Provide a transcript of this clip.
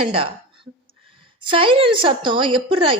ஏண்டா சைரன் சத்தம் எப்படிரா?